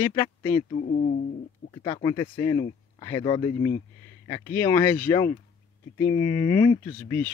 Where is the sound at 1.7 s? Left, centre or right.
Left.